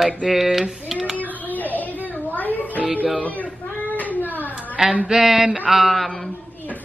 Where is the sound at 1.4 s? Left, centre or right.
Left.